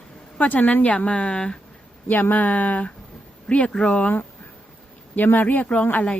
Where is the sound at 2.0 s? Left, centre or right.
Left.